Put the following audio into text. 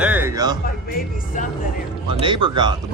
There you go. Like maybe something here. My neighbor got the